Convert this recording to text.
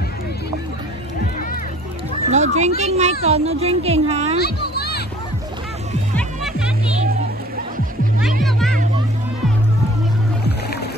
No drinking, Michael. No drinking, huh?